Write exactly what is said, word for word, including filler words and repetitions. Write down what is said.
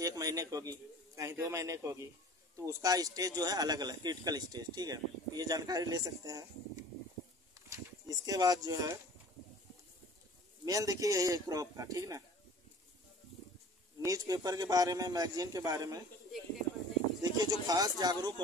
एक महीने की होगी, कहीं दो महीने की होगी, तो उसका स्टेज जो है अलग अलग, क्रिटिकल स्टेज, ठीक है। तो ये जानकारी ले सकते हैं। इसके बाद जो है मेन देखिए यही है क्रॉप का, ठीक ना। न्यूज़ पेपर के बारे में, मैगजीन के बारे में देखिए, जो खास जागरूक।